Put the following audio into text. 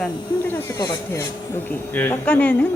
힘드셨을 것 같아요. 여기 예. 깎아낸.